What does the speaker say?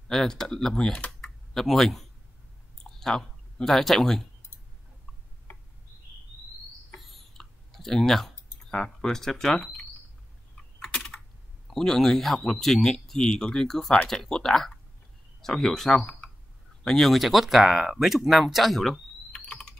Đây là lập mô hình này. Lập mô hình. Sao? Chúng ta sẽ chạy mô hình. Chạy như nào? À, perceptron. Cũng như mọi người học lập trình ấy thì đầu tiên cứ phải chạy code đã, sau hiểu sau. Và nhiều người chạy code cả mấy chục năm chắc hiểu đâu.